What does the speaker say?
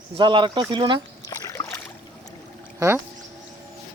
জাল আরেকটা ছিল না? হ্যাঁ।